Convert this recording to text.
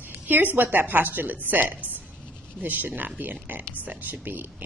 Here's what that postulate says. This should not be an X, that should be